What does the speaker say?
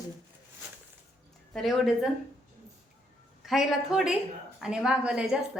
तर एवढे जण खायला थोडी आणि मागवले जास्त.